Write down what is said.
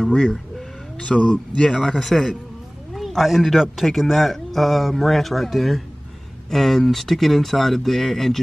Rear. So yeah, like I said, I ended up taking that ranch right there and sticking inside of there and just